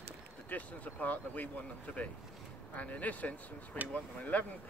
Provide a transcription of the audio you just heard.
The distance apart that we want them to be. And in this instance, we want them 11.